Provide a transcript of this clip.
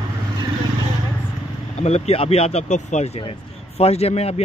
मतलब कि अभी आज आपका फर्स्ट डे है। फर्स्ट डे में अभी।